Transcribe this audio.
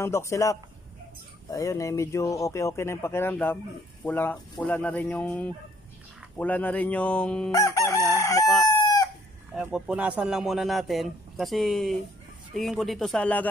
Doxylac. Ayun eh, medyo okay-okay na yung pakiramdam. Pula na rin yung kanya, mukha. Ayan, pupunasan lang muna natin kasi tingin ko dito sa alaga.